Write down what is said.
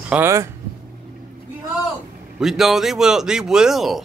Huh? We hope. No, they will. They will.